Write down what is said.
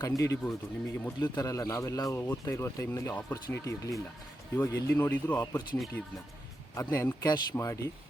ಕಂಡುಹಿಡಿಬೋದು. ನಿಮಗೆ ಮೊದಲು ಥರ ಅಲ್ಲ, ನಾವೆಲ್ಲ ಓದ್ತಾ ಇರುವ ಟೈಮ್ನಲ್ಲಿ ಆಪರ್ಚುನಿಟಿ ಇರಲಿಲ್ಲ. ಇವಾಗ ಎಲ್ಲಿ ನೋಡಿದರೂ ಆಪರ್ಚುನಿಟಿ. ಅದನ್ನ ಎನ್ಕ್ಯಾಶ್ ಮಾಡಿ.